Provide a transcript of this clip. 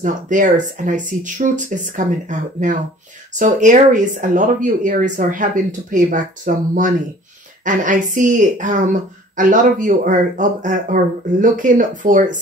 Not theirs. And I see truth is coming out now. So Aries, a lot of you Aries are having to pay back some money. And I see a lot of you are looking for